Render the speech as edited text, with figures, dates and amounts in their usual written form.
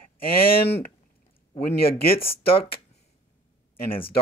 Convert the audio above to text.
And when you get stuck and it's dark.